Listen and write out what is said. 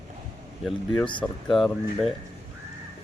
LDF സർക്കാരിന്റെ.